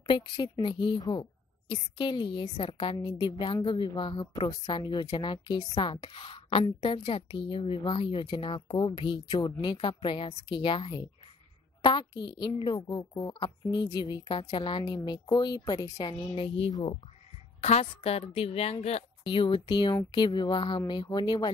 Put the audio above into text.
उपेक्षित नहीं हो, इसके लिए सरकार ने दिव्यांग विवाह प्रोत्साहन योजना के साथ अंतरजातीय विवाह योजना को भी जोड़ने का प्रयास किया है, ताकि इन लोगों को अपनी जीविका चलाने में कोई परेशानी नहीं हो। खासकर दिव्यांग युवतियों के विवाह में होने वाली।